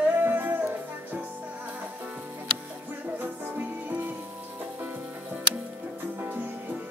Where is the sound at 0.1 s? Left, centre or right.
Right.